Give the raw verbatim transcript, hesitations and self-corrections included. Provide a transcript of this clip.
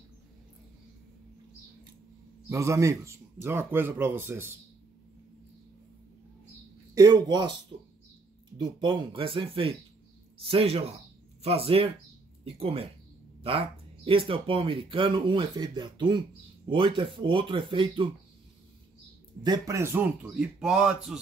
Meus amigos, vou dizer uma coisa para vocês. Eu gosto do pão recém-feito, sem gelar, fazer e comer, tá? Este é o pão americano, um é feito de atum, o outro é, o outro é feito de presunto. E pode-se usar.